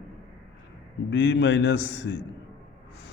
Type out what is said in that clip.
B minus C.